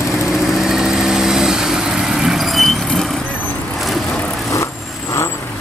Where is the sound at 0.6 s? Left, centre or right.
Centre.